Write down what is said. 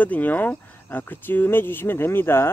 거든요. 그쯤에 주시면 됩니다.